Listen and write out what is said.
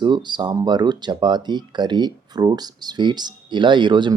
Sambar, chapati, curry, fruits, sweets ఇలా ఈరోజు.